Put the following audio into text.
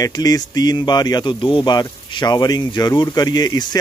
At least 3 बार या तो 2 बार showering जरूर करिए। इससे